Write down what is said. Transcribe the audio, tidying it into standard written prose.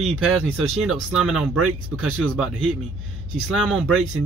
Past me, so she ended up slamming on brakes because she was about to hit me. She slammed on brakes and